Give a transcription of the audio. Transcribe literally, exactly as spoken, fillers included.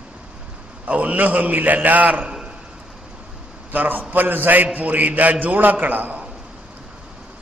او نهه میله لار تر خپل ځای پورې دا جوړه کړه.